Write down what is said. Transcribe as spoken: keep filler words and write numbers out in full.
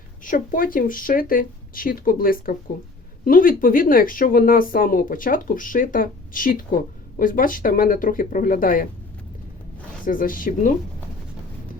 Щоб потім вшити чітко блискавку. Ну, відповідно, якщо вона з самого початку вшита чітко. Ось бачите, в мене трохи проглядає. Все защібну.